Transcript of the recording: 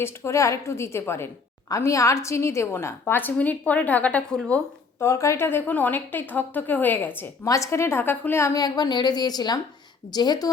Test করে আরেকটু দিতে পারেন। আমি আর চিনি দেব না। 5 মিনিট পরে ঢাকাটা খুলবো। তরকারিটা দেখুন অনেকটাই থকথকে হয়ে গেছে। মাঝখানে ঢাকা খুলে আমি একবার নেড়ে দিয়েছিলাম, যেহেতু।